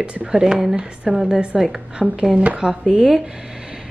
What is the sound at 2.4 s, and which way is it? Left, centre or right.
Speech, right.